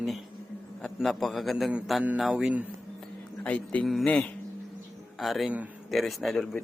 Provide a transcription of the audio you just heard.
At napakagandang tanawin ay tingne aring teres na Idol Boy.